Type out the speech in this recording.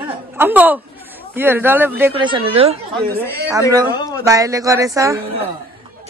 अम्बो योहरू डल्लै डेकोरेसनहरू हाम्रो भाइले गरेछ।